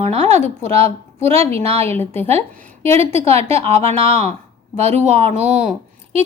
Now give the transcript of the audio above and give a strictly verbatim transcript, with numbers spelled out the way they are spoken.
ஆனால் அது புறா புற வினா எழுத்துகள். எடுத்துக்காட்டு அவனா, வருவானோ.